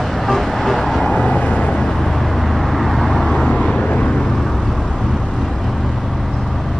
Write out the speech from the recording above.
(no speech)